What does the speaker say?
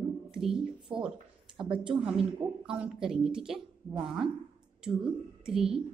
3 4। अब बच्चों हम इनको काउंट करेंगे, ठीक है। 1 2 3।